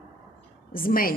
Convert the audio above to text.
Зменшення.